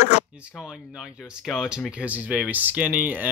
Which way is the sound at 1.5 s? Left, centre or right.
Centre.